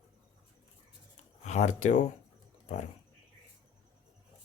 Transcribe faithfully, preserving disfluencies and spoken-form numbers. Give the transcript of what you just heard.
হারতেও পারো।